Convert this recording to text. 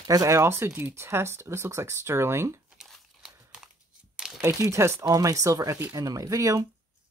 Guys, I also do test, this looks like sterling. I do test all my silver at the end of my video.